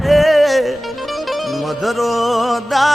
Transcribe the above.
મધરો.